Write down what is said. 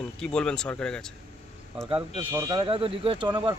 কি বলবেন সরকারের কাছে? সরকারের কাছে তো রিকোয়েস্ট অনেকবার।